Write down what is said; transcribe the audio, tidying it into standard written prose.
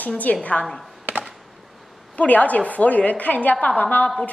轻贱他呢。不了解佛理人看人家爸爸妈妈不。